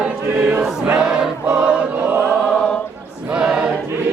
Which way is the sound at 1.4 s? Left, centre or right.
Right.